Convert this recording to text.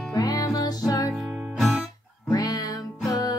Grandma shark, Grandpa.